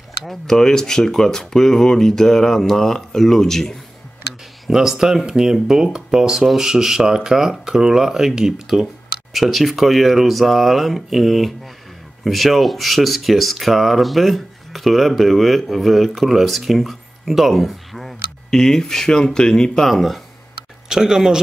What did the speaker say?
To jest przykład wpływu lidera na ludzi. Następnie Bóg posłał Szyszaka, króla Egiptu, przeciwko Jeruzalem i wziął wszystkie skarby, które były w królewskim domu i w świątyni Pana. Czego może